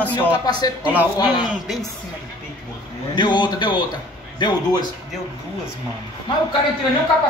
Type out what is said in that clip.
Só. Capacete. Olha lá, bem em cima do peito, meu. Deu outra, deu outra. Deu duas. Deu duas, mano. Mas o cara não tira nem o capacete.